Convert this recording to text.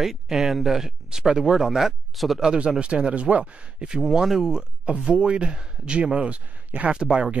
And spread the word on that so that others understand that as well. If you want to avoid GMOs, you have to buy organic.